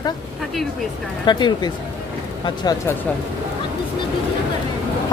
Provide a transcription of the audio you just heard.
30 rupees का है। 30 rupees. अच्छा अच्छा अच्छा।